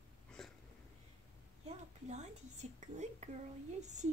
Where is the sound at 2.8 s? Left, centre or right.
Right.